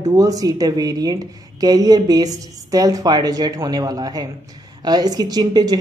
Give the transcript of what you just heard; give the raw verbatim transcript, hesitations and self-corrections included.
Dual seater variant carrier based stealth fighter jet होने वाला है। इसकी चिन पे जो।